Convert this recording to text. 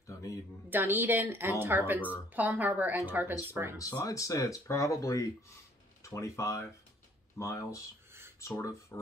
Dunedin, and Palm Harbor and Tarpon Springs. So I'd say it's probably 25 miles, sort of.